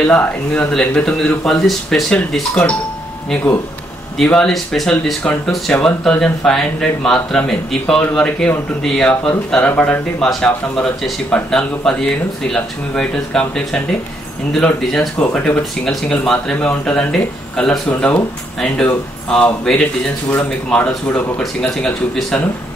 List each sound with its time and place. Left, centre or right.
0.0 s speech: centre
4.2 s speech: centre
5.8 s speech: centre
9.6 s speech: centre
15.8 s speech: centre
21.4 s speech: centre